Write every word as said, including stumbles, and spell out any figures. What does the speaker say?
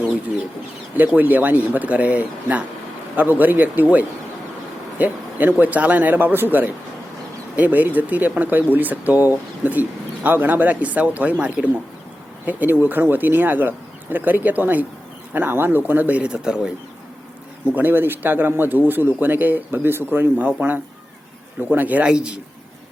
હોવી જોઈએ, એટલે કોઈ લેવાની હિંમત કરે ના. આપણો ગરીબ વ્યક્તિ હોય, હે, એનું કોઈ ચાલે ના, એટલે બાપડો શું કરે? એની બૈરી જતી રહે પણ કંઈ બોલી શકતો નથી. આવા ઘણા બધા કિસ્સાઓ થાય માર્કેટમાં. હે, એની ઓળખાણ હોતી નહીં આગળ, એટલે કરી કહેતો નહીં, અને આવા લોકોને બૈરે જતર હોય. હું ઘણી બધી ઇન્સ્ટાગ્રામમાં જોઉં છું લોકોને કે બબે છોકરાની માવ પણ લોકોના ઘેર આવી ગઈ.